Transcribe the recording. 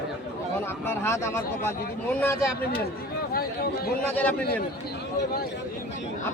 এখন আপনার হাত আমার কপাল, যদি মন না যায় আপনি নিয়েন, মন না যায় আপনি নিয়েন।